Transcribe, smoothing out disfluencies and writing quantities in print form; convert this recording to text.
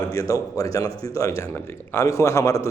দিয়ে দাও, ওরে জান্নাত দিয়ে দাও, আমি জাহান্নামে যাই। আমি খুব আমার তো।